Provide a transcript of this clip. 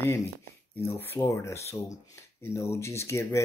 Miami, you know, Florida. So, you know, just get ready.